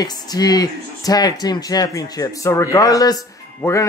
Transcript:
NXT Tag Team Championship. So regardless, we're going